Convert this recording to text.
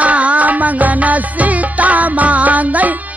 Mangan Sita मांगई।